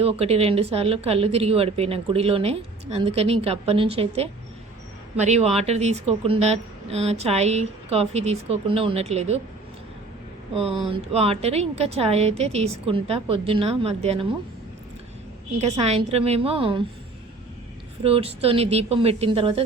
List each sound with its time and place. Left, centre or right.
0.0 s a woman's voice: centre
10.5 s a woman's voice: centre
15.7 s a woman's voice: centre
18.0 s a woman's voice: centre